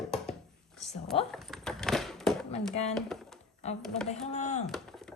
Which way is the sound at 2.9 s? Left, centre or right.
Centre.